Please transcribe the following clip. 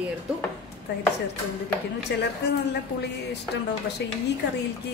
ചേർത്തു. തൈര് ചേർത്തുകൊണ്ടിരിക്കുന്നു. ചിലർക്ക് നല്ല പുളി ഇഷ്ടമുണ്ടാവും, പക്ഷേ ഈ കറിയിലേക്ക്.